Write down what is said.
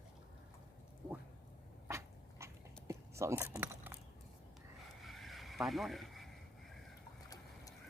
สองคัน ปลาน้อย